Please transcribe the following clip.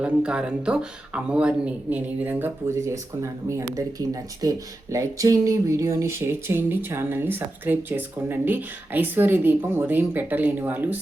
అలంకారంతో అమ్మవారిని నేను ఈ విధంగా పూజ చేసుకున్నాను. మీ అందరికీ నచ్చితే లైక్ చేయండి, వీడియోని షేర్ చేయండి, ఛానల్ని సబ్స్క్రైబ్ చేసుకోండి. ఐశ్వర్య దీపం ఉదయం పెట్టలేని వాళ్ళు.